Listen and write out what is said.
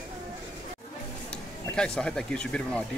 Okay, so I hope that gives you a bit of an idea.